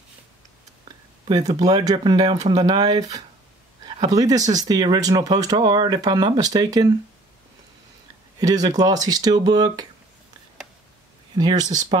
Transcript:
With the blood dripping down from the knife. I believe this is the original poster art, if I'm not mistaken. It is a glossy steelbook. And here's the spine.